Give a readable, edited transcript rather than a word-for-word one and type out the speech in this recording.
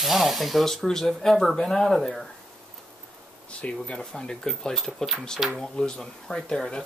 I don't think those screws have ever been out of there. Let's see, we've got to find a good place to put them so we won't lose them. Right there,